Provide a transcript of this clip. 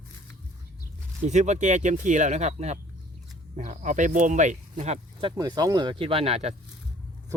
นี่ซื้อปลาแกเจมทีแล้วนะครับ เอาไปบ่มไว้นะครับสักมือสองมือก็คิดว่าน่าจะ